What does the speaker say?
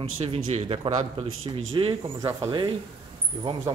Stevie G, decorado pelo Stevie G, como já falei. E vamos dar